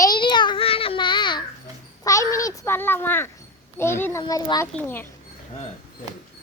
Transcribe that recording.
டெய்லியும் நம்ம 5 மினிட்ஸ் பண்ணலாமா? டெய்லி இந்த மாதிரி வாக்கிங்க. ஆ, சரி.